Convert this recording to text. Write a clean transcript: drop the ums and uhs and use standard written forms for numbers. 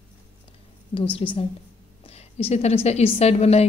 दूसरी साइड इसी तरह से इस साइड बनाएंगे।